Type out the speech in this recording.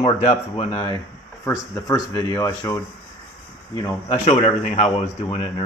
More depth when the first video I showed, you know, I showed everything how I was doing it and